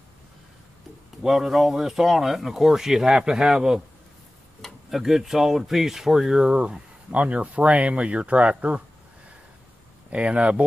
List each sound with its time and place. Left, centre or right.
1.2 s speech: centre
4.9 s speech: centre
6.6 s speech: right
10.1 s speech: right